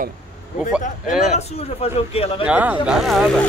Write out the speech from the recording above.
Ela suja, fazer o quê? Ela vai Não dá nada.